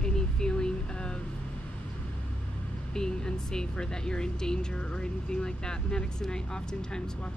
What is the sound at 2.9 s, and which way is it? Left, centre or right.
Speech, centre.